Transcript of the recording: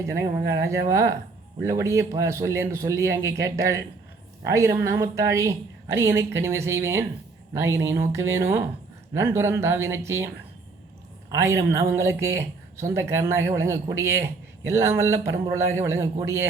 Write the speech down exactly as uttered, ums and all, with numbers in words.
ஜனக மகாராஜாவா, உள்ளபடியே ப சொல் என்று சொல்லி அங்கே கேட்டாள். ஆயிரம் நாமத்தாழி அரியனுக்கு அடிமை செய்வேன், நாயினை நோக்குவேனோ நான் துறந்தாவினச்சி. ஆயிரம் நாமங்களுக்கு சொந்தக்காரனாக விளங்கக்கூடிய, எல்லாம் வல்ல பரம்பொருளாக விளங்கக்கூடிய.